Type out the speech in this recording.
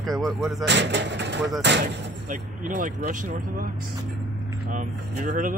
Okay, what does that mean? What does that say? Like you know, like Russian Orthodox. You ever heard of